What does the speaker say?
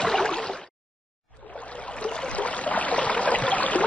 (no speech)